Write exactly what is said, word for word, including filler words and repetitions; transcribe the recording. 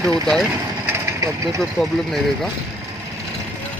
होता है, तो अपने कोई प्रॉब्लम नहीं रहेगा।